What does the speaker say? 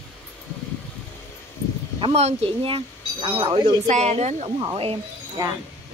Cảm ơn chị nha, lặn lội đường xa đến ủng hộ em. Dạ.